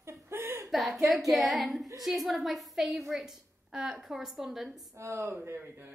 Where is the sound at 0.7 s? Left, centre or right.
Centre.